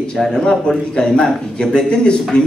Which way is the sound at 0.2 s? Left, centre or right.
Centre.